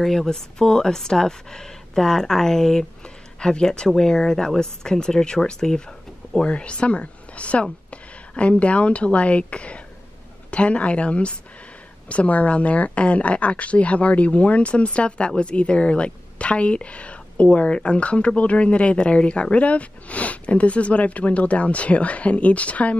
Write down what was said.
Area was full of stuff that I have yet to wear that was considered short sleeve or summer. So I'm down to like 10 items, somewhere around there, and I actually have already worn some stuff that was either like tight or uncomfortable during the day that I already got rid of, and this is what I've dwindled down to. And each time